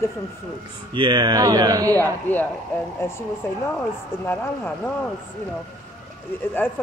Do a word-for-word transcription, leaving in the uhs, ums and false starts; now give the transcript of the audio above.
Different fruits. Oh, Yeah, yeah. Yeah, yeah. And, and she would say, no, it's naranja. No, it's, you know, I.